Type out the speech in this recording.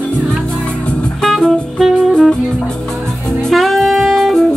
(no speech)